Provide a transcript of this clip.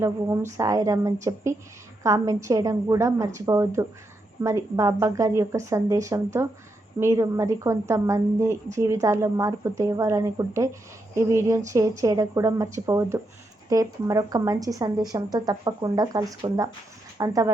ఓం సాయిరామ్ అని చెప్పి కామెంట్ చేయడం కూడా మర్చిపోవద్దు. మరి బాబా గారి యొక్క సందేశంతో మీరు మరికొంతమంది జీవితాల్లో మార్పు తేవాలనుకుంటే ఈ వీడియోని షేర్ చేయడం కూడా మర్చిపోవద్దు. రేపు మరొక మంచి సందేశంతో తప్పకుండా కలుసుకుందాం. అంతవరకు.